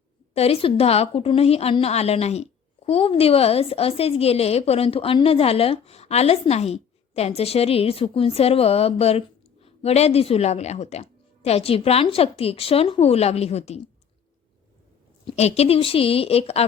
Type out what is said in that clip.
तरीसुद्धा कुठूनही अन्न आलं नाही. खूप दिवस असेच गेले, परंतु अन्न आलंच नाही. त्यांचं शरीर सुकून सर्व बरगड्या दिसू लागल्या होत्या. त्याची प्राणशक्ती क्षीण होऊ लागली होती. एके दिवशी एक.